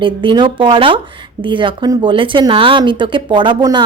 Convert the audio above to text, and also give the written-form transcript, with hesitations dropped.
দিনও পড়াও। দিয়ে যখন বলেছে না আমি তোকে পড়াবো না,